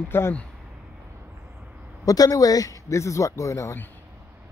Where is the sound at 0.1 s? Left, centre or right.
Left.